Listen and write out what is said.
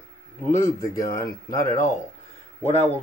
lube the gun, not at all. What I will